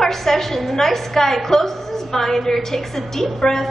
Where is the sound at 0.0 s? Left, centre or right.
Centre.